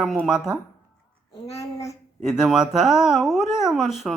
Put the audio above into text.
আম্মু মাথা, এতে মাথা, ওরে আমার।